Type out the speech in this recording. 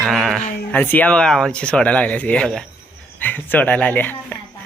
हा, आणि सिया बघा, आमची सोडायला लागल्या. सिया बघा, सोडायला आल्या.